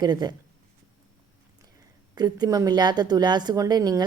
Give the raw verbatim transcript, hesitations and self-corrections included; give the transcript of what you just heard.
കൃത്രിമമില്ലാത്ത തുലാസ് കൊണ്ട് നിങ്ങൾ.